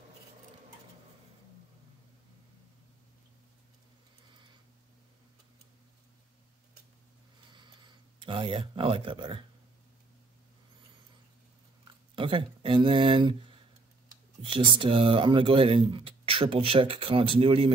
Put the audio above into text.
Yeah, I like that better. Okay, and then just I'm going to go ahead and triple check continuity.